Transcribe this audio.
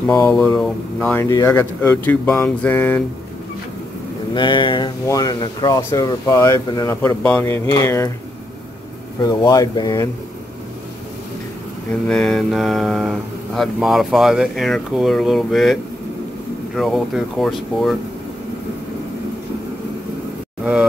Small little 90. I got the O2 bungs in there, one in the crossover pipe, and then I put a bung in here for the wideband. And then I had to modify the intercooler a little bit, drill a hole through the core support.